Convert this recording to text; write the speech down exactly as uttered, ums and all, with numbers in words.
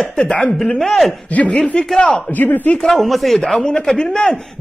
تدعم بالمال. جيب غير الفكرة، جيب الفكرة، هما سيدعمونك بالمال.